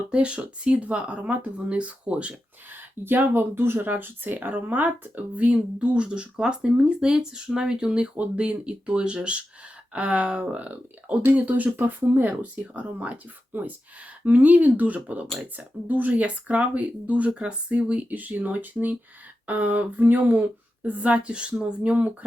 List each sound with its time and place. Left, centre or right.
0.1 s speech: centre
3.0 s speech: right